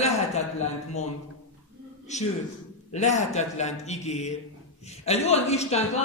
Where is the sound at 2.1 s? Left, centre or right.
Centre.